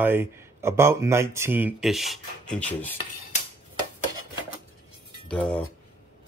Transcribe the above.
About 19-ish inches. The